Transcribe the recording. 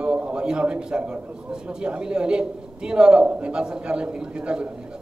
अब यहाँहरूले विचार गरिदिनुहोस्। त्यसपछि हामीले अहिले 3 अरब नेपाल सरकारले फेरि फिर्ता गरिदिएका।